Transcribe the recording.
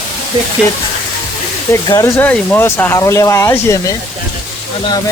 એક ઘર છે, એમાં સહારો લેવા આવ્યા છીએ અમે. અને અમે.